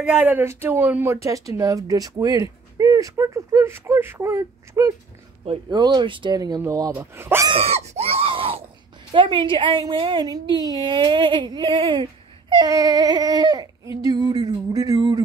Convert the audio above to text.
Forgot that there's still one more testing of the squid. Squid, squid, squid, squid, squid. Wait, you're literally standing in the lava. That means you ain't winning.